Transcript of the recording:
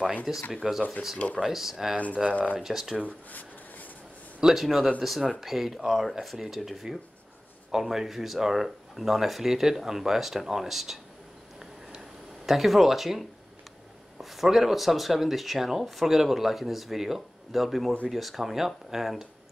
Buying this because of its low price, and just to let you know that this is not a paid or affiliated review. All my reviews are non-affiliated, unbiased and honest. Thank you for watching. Forget about subscribing this channel, forget about liking this video. There'll be more videos coming up, and